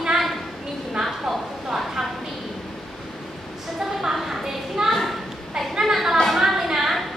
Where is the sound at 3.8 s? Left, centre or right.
Centre.